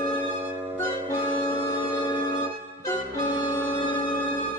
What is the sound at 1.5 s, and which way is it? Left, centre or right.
Music, centre.